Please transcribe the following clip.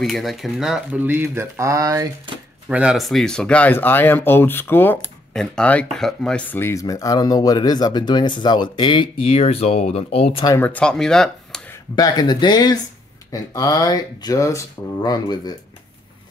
And I cannot believe that I ran out of sleeves. So guys, I am old school and I cut my sleeves, man. I don't know what it is. I've been doing this since I was 8 years old. An old timer taught me that back in the days, and I just run with it.